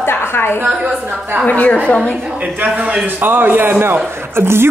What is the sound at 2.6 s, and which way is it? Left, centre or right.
A man's voice, right.